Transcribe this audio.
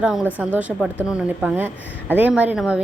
அவங்கள சந்தோஷப்படுத்தணும்னு நினைப்பாங்க. அதே மாதிரி நம்ம.